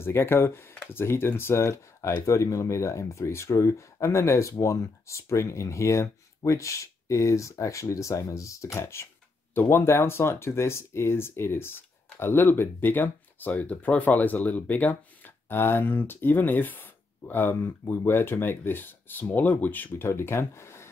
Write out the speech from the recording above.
The Gecko. It's a heat insert, a 30mm M3 screw, and then there's one spring in here, which is actually the same as the catch. The one downside to this is it is a little bit bigger, so the profile is a little bigger, and even if we were to make this smaller, which we totally can,